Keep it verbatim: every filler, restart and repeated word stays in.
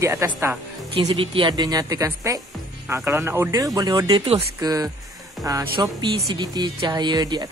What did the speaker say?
Di Atas Star. King C D T ada nyatakan spek. Ha, kalau nak order, boleh order terus ke uh, Shopee C D T Cahaya di Atas.